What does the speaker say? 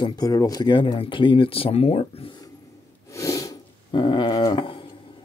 And put it all together and clean it some more.